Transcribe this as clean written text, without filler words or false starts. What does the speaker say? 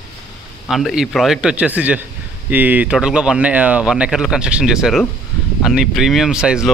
And ఈ project వచ్చేసి ఈ టోటల్గా 1 ఎకర్లో కన్స్ట్రక్షన్ చేశారు. అన్ని ప్రీమియం సైజ్లో.